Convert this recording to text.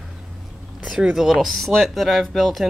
Through the little slit that I've built in.